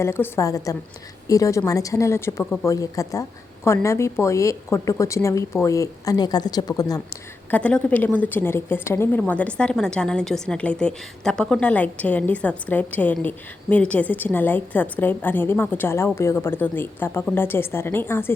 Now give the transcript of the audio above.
కథలకు స్వాగతం. ఈరోజు మన ఛానల్లో చెప్పుకోబోయే కథ కొన్నవి పోయే కొట్టుకొచ్చినవి పోయే అనే కథ చెప్పుకుందాం. కథలోకి వెళ్ళే ముందు చిన్న రిక్వెస్ట్ అండి, మీరు మొదటిసారి మన ఛానల్ని చూసినట్లయితే తప్పకుండా లైక్ చేయండి, సబ్స్క్రైబ్ చేయండి. మీరు చేసే చిన్న లైక్, సబ్స్క్రైబ్ అనేది మాకు చాలా ఉపయోగపడుతుంది. తప్పకుండా చేస్తారని ఆశిస్తున్నాను.